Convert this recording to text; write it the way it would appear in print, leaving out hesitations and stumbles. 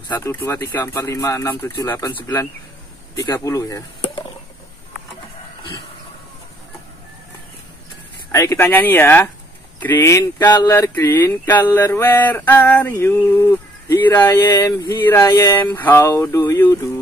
1, 2, 3, 4, 5, 6, 7, 8, 9, 30 ya. Ayo kita nyanyi ya. Green color, green color, where are you? Here I am, here I am, how do you do?